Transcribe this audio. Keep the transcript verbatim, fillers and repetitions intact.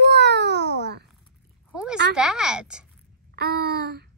Whoa! Who is Uh, that? Uh.